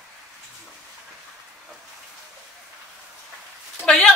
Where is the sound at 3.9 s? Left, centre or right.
Centre.